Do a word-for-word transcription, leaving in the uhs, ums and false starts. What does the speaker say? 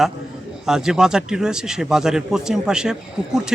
যে বাজারটি রয়েছে সে বাজারের পশ্চিম পাশে পুকুর থেকে।